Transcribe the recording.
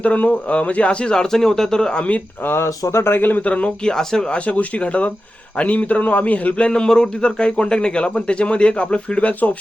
मित्रांनो, म्हणजे अशीच अडचणी होत्या, तर आम्ही स्वतः ट्राय केलं मित्रांनो की अशा अशा गोष्टी घडतात. आणि मित्रांनो, आम्ही हेल्पलाईन नंबरवरती तर काही कॉन्टॅक्ट नाही केला, पण त्याच्यामध्ये एक आपलं फीडबॅकचं ऑप्शन.